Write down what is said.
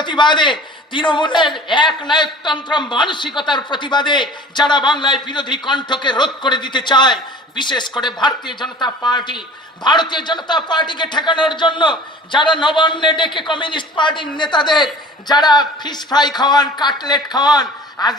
প্রতিবাদে, তৃণমূলের এক নায়কতন্ত্র মানসিকতার প্রতিবাদে যারা বাংলায় বিরোধী কণ্ঠকে রোধ করে দিতে চায়, বিশেষ করে ভারতীয় জনতা পার্টি, ভারতীয় জনতা পার্টিকে ঠেকানোর জন্য যারা নবান্নে ডেকে কমিউনিস্ট পার্টির নেতাদের যারা ফিশ ফ্রাই খাওয়ান, কাটলেট খাওয়ান, আজ।